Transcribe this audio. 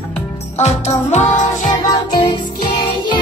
Oto Morze Bałtyckie.